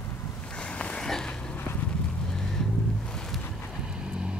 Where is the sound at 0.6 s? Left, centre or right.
Left.